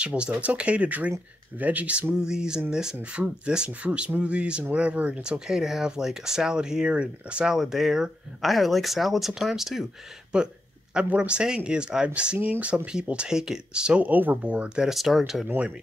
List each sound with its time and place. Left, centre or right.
0.0 s speech: right
2.1 s speech: centre
5.2 s speech: centre
7.5 s speech: centre
10.3 s a sound: centre
11.1 s speech: centre
12.4 s speech: right
13.1 s speech: centre
14.0 s speech: right
14.8 s speech: centre